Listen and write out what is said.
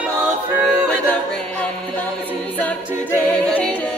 All through with the rain. The bubbles up today.